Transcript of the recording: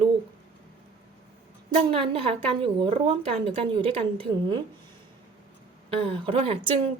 ลูก ดังนั้นนะคะการอยู่ร่วมกันหรือการอยู่ด้วยกันถึง ขอโทษค่ะจึง